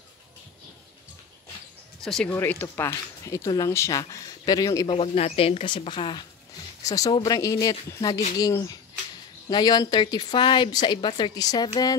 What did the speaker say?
So siguro ito pa. Ito lang siya. Pero yung iba wag natin kasi baka sa sobrang init, nagiging ngayon 35, sa iba 37.